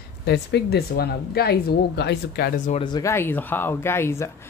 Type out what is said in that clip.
Let's pick this one up, guys. Oh guys, look at this. What is it, guys? How, guys?